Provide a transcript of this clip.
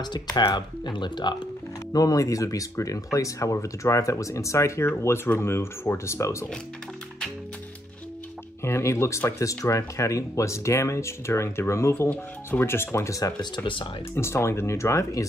Plastic tab and lift up. Normally these would be screwed in place, however the drive that was inside here was removed for disposal. And it looks like this DriveCaddy was damaged during the removal, so we're just going to set this to the side. Installing the new drive is